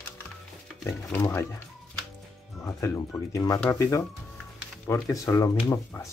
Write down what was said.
Venga, vamos allá. Vamos a hacerlo un poquitín más rápido porque son los mismos pasos.